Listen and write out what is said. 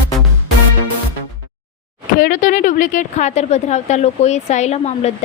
ખેડૂતોને ડુપ્લિકેટ ખાતર પધરાવતા લોકોએ સાયલા મામલતદાર.